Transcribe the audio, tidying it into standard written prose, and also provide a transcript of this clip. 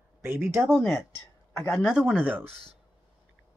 Baby double knit. I got another one of those.